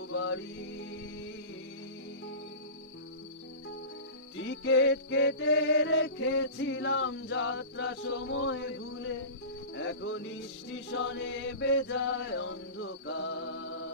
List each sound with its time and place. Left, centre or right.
0.1 s music: left
4.4 s music: left